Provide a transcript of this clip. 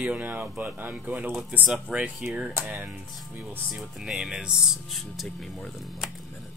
Now, but I'm going to look this up right here, and we will see what the name is. It shouldn't take me more than like a minute.